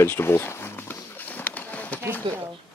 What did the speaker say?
Vegetables.